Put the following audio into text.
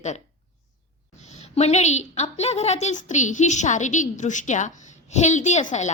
तर मंडळी, आपल्या घरातील स्त्री ही शारीरिकदृष्ट्या हेल्दी असायला.